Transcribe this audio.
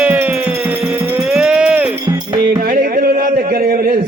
మీ నాయనకి తెలియదు, నా దగ్గర ఏమి లేదు.